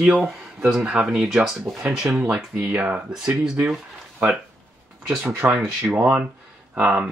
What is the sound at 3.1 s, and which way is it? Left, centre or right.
Speech, centre.